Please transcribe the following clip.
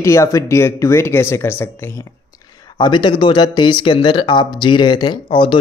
या फिर डीएक्टिवेट कैसे कर सकते हैं। अभी तक 2023 के अंदर आप जी रहे थे और